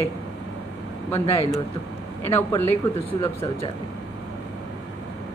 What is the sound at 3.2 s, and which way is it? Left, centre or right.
Speech, left.